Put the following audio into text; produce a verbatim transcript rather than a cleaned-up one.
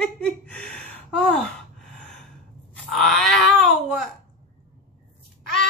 Oh. Ow!